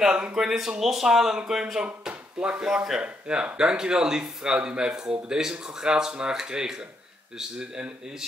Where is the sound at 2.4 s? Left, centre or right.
Right.